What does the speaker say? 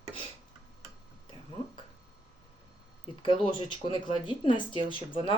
Так. Дітки, ложечку не кладіть на стіл, щоб вона